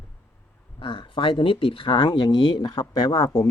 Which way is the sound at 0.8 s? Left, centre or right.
Left.